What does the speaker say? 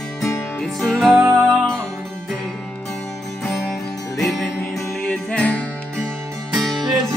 It's a long day living in Liadan. There's